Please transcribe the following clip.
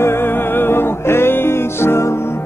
Hasten.